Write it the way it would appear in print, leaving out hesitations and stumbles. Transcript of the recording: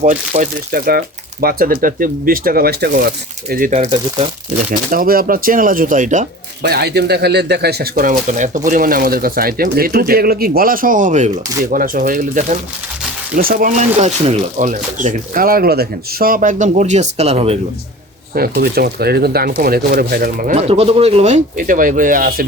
35 টাকা, বাচ্চাদেরটা 20 টাকা, 22 টাকাও আছে। এই যেটা আরেকটা জুতা। এই দেখেন, এটা হবে আপনার চেনালা জুতা এটা। ভাই, আইটেম দেখালে দেখায় শেষ করার মতো না, এত পরিমাণে আমাদের কাছে আইটেম। যে টুপি এগুলো কি গলা সহ হবে এগুলো? জি, গলা সহ। এগুলো দেখেন। এগুলো সব অনলাইন কালেকশন এগুলো। অনলাইন। দেখেন কালারগুলো দেখেন, সব একদম গর্জিয়াস কালার হবে এগুলো। হ্যাঁ, খুবই চমৎকার। এটা কিন্তু আনকমন, একেবারে ভাইরাল মাল, হ্যাঁ। মাত্র কত করে এগুলো ভাই? এটা ভাই আছে।